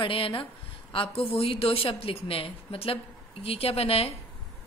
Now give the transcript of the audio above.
पढ़े हैं ना, आपको वही दो शब्द लिखने हैं। मतलब ये क्या बना है?